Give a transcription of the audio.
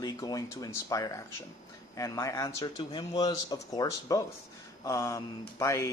Going to inspire action? And my answer to him was, of course, both. By